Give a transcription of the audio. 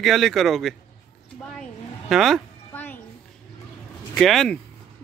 क्या ले करोगे? हाँ, can.